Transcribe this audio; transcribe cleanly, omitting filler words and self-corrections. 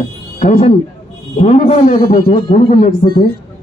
కనీసం గూడు కూడా లేకపోతే.